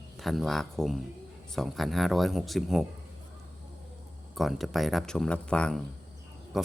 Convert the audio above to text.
ธันวาคม 2566 ก่อนจะไปรับชมรับฟัง ก็